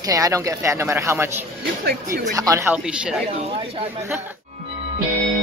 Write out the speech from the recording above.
Okay, I don't get fat no matter how much You click two and unhealthy shit I eat.